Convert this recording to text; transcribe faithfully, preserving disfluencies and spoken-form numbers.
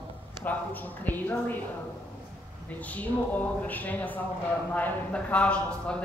Praktično kreirali većinu ovog rešenja, samo da najavim, da kažem u stvari.